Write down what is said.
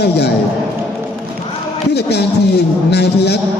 ใหญ่ ผู้จัดการทีมนายชยัต